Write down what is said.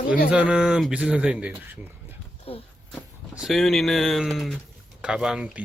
은서는 미술 선생님 되고 싶은 겁니다. 소윤이는 가방.